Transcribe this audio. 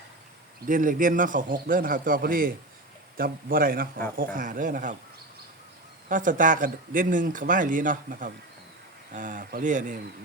เด่นเหล็กเด่นเนาะเขาหกเด้อนะครับแต่ว่าพอดี จับบ่ได้เนาะ ครับ 6-5เด้อนะครับ ถ้าสตาร์กับเด่นหนึ่งก็มาให้ลีเนาะนะครับ พอดีอันนี้